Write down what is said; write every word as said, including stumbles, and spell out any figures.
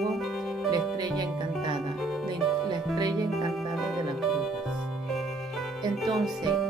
La estrella encantada, la estrella encantada de las brujas. Entonces,